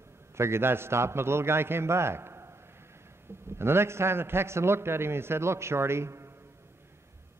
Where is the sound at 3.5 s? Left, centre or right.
Right.